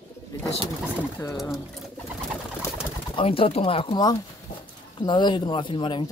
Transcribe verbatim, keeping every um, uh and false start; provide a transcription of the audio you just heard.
Vedeți și că sunt... Uh... Au intrat tocmai acum. Când am dat drumul la filmare, au intrat.